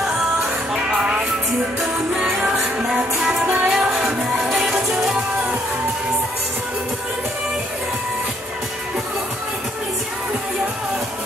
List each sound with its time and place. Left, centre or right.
0.8 s music: centre
2.4 s music: centre